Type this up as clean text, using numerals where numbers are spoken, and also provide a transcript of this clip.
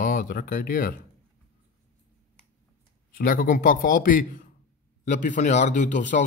Daar druk hy deur. So lekker kompak vir al die lippie van die hardhoed of selfs.